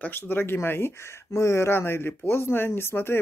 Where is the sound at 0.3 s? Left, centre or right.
Left.